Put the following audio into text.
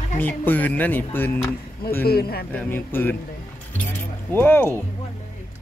มีปืนนะนี่ปืน มือปืนค่ะ มีปืน ว้าว